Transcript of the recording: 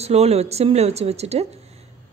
ஸ்லோவில் வச்சு சிம்மில் வச்சுட்டு.